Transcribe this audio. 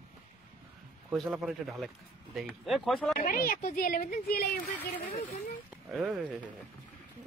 খয়সালা পরে এটা ঢালে দেই। এ খয়সালা। আরে এত জেলে মধ্যে জেলে।